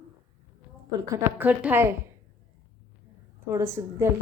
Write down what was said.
पण खटाखट आहे थोडंसं.